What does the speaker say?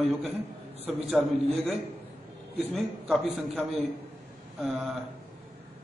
योग्य हैं, सब विचार में लिए गए। इसमें काफ़ी संख्या में।